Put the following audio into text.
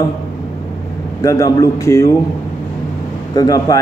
Gangan bloke yo, gangan pa.